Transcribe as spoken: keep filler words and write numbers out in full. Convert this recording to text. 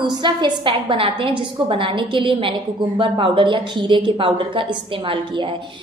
दूसरा face pack बनाते हैं, जिसको बनाने के लिए मैंने कुकुम्बर पाउडर या खीरे के पाउडर का इस्तेमाल किया है।